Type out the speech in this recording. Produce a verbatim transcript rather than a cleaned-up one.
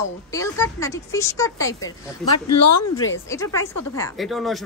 টেল কাট না, ঠিক ফিশ কাট টাইপের, but long dress. এটার প্রাইস কত ভাইয়া? এটাও নয়শো।